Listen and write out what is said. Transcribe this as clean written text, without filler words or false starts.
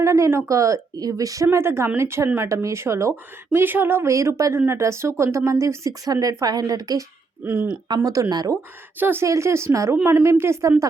నేను ఒక ఈ విషయం అయితే గమనించాను అనమాట. మీషోలో రూ. 1000 ఉన్న డ్రెస్సు కొంతమంది 600, 500కి అమ్ముతున్నారు. సో సేల్ చేస్తున్నారు. మనం ఏం చేస్తాం?